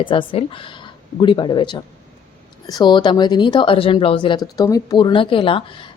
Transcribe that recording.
असेल गुढीपाडव्याच्या. सो त्यामुळे तिने तो अर्जंट ब्लाऊज दिला, तर तो मी पूर्ण केला.